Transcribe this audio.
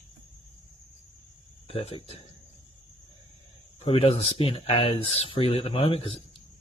Perfect. Probably doesn't spin as freely at the moment because